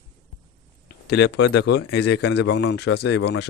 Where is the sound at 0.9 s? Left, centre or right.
Left.